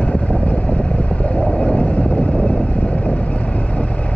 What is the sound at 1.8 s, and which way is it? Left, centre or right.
Vehicle, left.